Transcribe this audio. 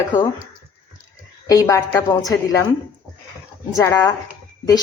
দেখো, এই বার্তা পৌঁছে দিলাম। যারা দেশি।